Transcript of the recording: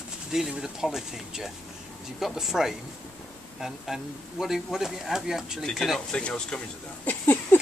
Dealing with the polythene, Jeff, is you've got the frame, and what have you actually Did you not think I was coming to that?